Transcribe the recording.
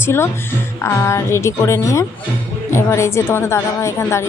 আর ready করে নিয়ে এবার এই যে তোমাদের দাদাভাই এখানে দাঁড়িয়ে।